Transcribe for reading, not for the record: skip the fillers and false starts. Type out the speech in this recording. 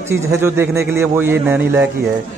चीज़ है जो देखने के लिए वो ये नैनी लेक ही है।